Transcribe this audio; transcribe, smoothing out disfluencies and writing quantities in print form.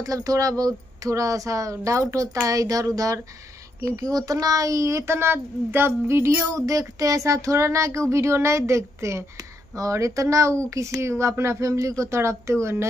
मतलब थोड़ा बहुत थोड़ा सा डाउट होता है इधर उधर, क्योंकि उतना ही इतना जब वीडियो देखते हैं, ऐसा थोड़ा ना कि वो वीडियो नहीं देखते हैं, और इतना वो किसी अपना फैमिली को तड़पते हुए नहीं।